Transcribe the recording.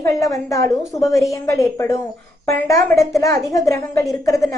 வந்தாலும் சுப விரயங்கள் ஏற்படும். 12ஆம் இடத்துல அதிக கிரகங்கள் இருக்கிறதுனால.